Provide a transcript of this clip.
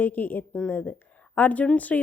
എത്തുന്നത്. അർജുൻ.